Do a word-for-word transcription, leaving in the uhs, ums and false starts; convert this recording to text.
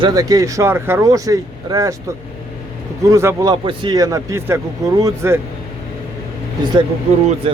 Вже такий шар хороший, решток. Кукуруза була посіяна після кукурудзи. Після кукурудзи.